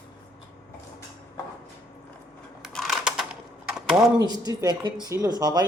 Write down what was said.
কম মিষ্টির প্যাকেট ছিল, সবাই।